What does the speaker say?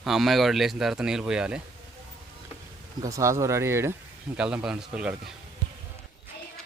ఆ అమ్మాయి కూడా లేచిన తర్వాత నీళ్ళు పోయాలి. ఇంకా సాసు రెడీ అయ్యాడు. ఇంకా వెళ్దాం పదండి స్కూల్ కాడికి.